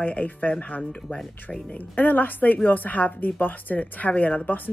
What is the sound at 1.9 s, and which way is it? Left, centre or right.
Speech, left.